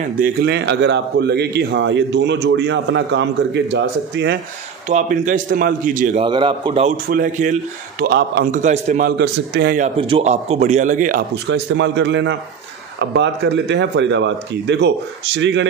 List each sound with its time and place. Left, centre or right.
0.2 s a man's voice: right
4.8 s a man's voice: right
6.2 s a man's voice: centre
7.1 s a man's voice: right
8.0 s a man's voice: right
8.5 s a man's voice: right
9.9 s a man's voice: right